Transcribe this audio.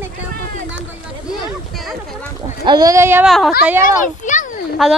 Me quedo cocinando yo aquí, ustedes se van. ¿A dónde allá abajo? ¿Hasta allá abajo? ¿A dónde?